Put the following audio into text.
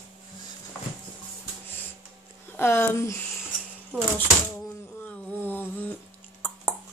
What else do I want?